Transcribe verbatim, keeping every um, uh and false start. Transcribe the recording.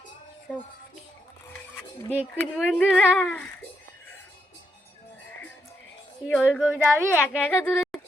সব দেখুন বন্ধুরা, এই ওলকপিটা আমি একা একা তুলে।